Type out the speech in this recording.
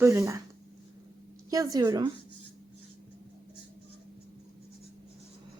Bölünen. Yazıyorum.